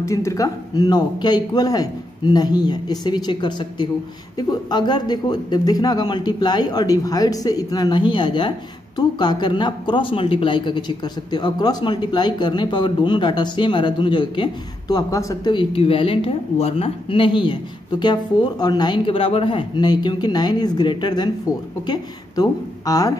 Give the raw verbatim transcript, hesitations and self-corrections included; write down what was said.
तीन त्रिका नौ, क्या इक्वल है? नहीं है। इससे भी चेक कर सकते हो। देखो अगर देखो देखना अगर मल्टीप्लाई और डिवाइड से इतना नहीं आ जाए तो क्या करना, आप क्रॉस मल्टीप्लाई करके चेक कर सकते हो। और क्रॉस मल्टीप्लाई करने पर अगर दोनों डाटा सेम आ रहा है दोनों जगह के, तो आप कह सकते हो इक्विवेलेंट है, वरना नहीं है। तो क्या फोर और नाइन के बराबर है? नहीं, क्योंकि nine is greater than four. Okay, तो आर।